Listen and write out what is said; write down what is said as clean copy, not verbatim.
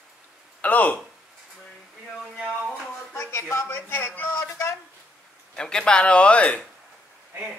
Alo. Em kết bạn rồi.